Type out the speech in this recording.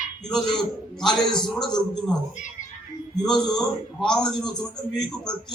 ఈరోజు కాలేజెస్ కూడా జరుపుతున్నారు. ఈరోజు బాలల దినోత్సవం అంటే మీకు ప్రతి